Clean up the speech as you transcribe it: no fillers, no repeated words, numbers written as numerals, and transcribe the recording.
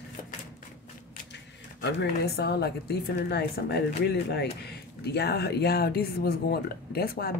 I'm hearing that song like a thief in the night. Somebody really like, y'all, this is what's going on. That's why.